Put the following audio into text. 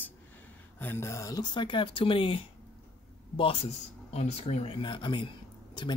And looks like I have too many bosses on the screen right now. I mean, too many.